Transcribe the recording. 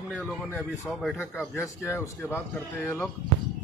ये लोगों ने अभी 100 बैठक का अभ्यास किया है, उसके बाद करते हैं ये लोग।